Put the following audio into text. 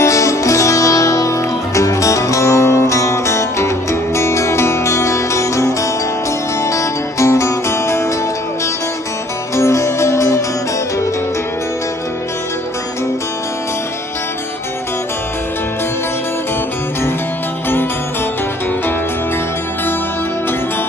(no speech)